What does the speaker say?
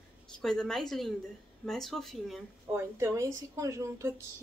Que coisa mais linda, mais fofinha. Ó, então esse conjunto aqui.